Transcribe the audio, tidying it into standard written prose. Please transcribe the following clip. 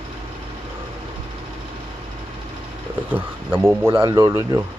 Ito, namumula ang lolo nyo.